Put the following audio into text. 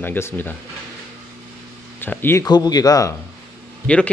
남겼습니다. 자, 이 거북이가 이렇게.